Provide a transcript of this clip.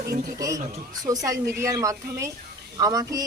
দিন থেকেই সোশ্যাল মিডিয়ার মাধ্যমে আমাকে।